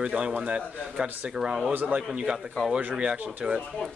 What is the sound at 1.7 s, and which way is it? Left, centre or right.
Speech, right.